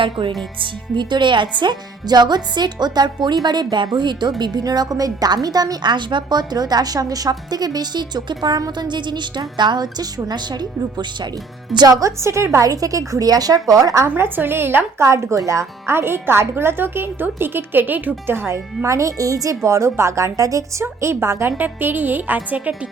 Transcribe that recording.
করে নিচ্ছি। ভিতরে আছে জগৎ শেঠ ও তার পরিবারে ব্যবহৃত বিভিন্ন রকমের দামি দামি আসবাবপত্র। তার সঙ্গে সবথেকে বেশি চোখে পড়ার মতন যে জিনিসটা তা হচ্ছে সোনার শাড়ি, রূপোর শাড়ি। জগৎ শেঠের বাড়ি থেকে ঘুরে আসার পর আমরা চলে এলাম কাঠগোলা। আর এই কাঠগোলাতেও কিন্তু টিকিট কেটেই ঢুকতে হয়। মানে এই যে বড় বাগানটা দেখছো, এই বাগানটা পেরিয়েই আছে একটা।